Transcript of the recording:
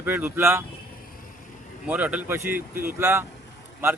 पेठ धुतला, मोरे हॉटेलपाशी ती धुतला.